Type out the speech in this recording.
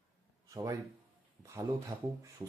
সবাই ভালো থাকুক, সুস্থ।